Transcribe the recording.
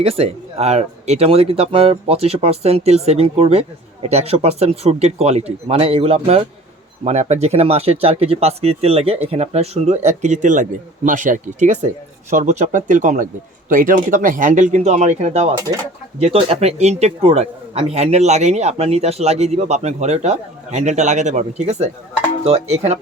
ঠিক আছে? আর এটার মধ্যে কিন্তু আপনার 85% তেল সেভিং করবে। এটা 100% fruit grade quality, মানে এগুলো আপনার যেখানে মাসে 4 কেজি 5 কেজি তেল লাগে, এখানে আপনার সুন্দর 1 কেজি তেল লাগবে মাসে আর কি, ঠিক আছে? সর্বোচ্চ আপনার তেল কম লাগবে। তো এটার কিন্তু আপনার হ্যান্ডেল কিন্তু আমার এখানে দেওয়া আছে, যেহেতু আপনার ইনটেক প্রোডাক্ট, আমি হ্যান্ডেল লাগাইনি, আপনার নিতে আসলে লাগিয়ে দিব বা আপনার ঘরে ওটা হ্যান্ডেলটা লাগাতে পারবেন, ঠিক আছে? তো এখানে।